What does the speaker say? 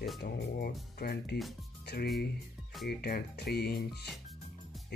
देता हूँ वो 23 feet and 3 inch.